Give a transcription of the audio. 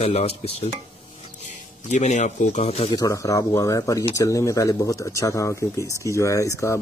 Last pistol, ये मैंने आपको कहा था कि थोड़ा ख़राब हुआ हुआ है, पर ये चलने में पहले बहुत अच्छा था क्योंकि इसकी जो है इसका।